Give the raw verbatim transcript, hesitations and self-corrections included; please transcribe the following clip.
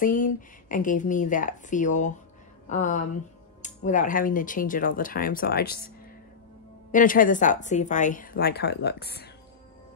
And gave me that feel um, without having to change it all the time. So I just I'm gonna try this out, see if I like how it looks.